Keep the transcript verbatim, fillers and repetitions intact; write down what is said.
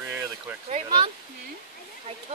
Really quick. So you gotta Right, Mom? Hmm? I told.